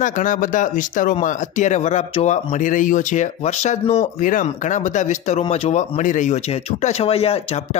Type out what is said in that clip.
ઘણા બધા વિસ્તારોમાં અત્યારે વરાપ જોવા મળી રહ્યો છે. વરસાદનો વિરામ ઘણા બધા વિસ્તારોમાં જોવા મળી રહ્યો છે. છૂટાછવાયા ઝાપટા.